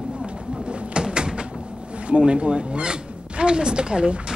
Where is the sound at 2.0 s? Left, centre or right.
Right.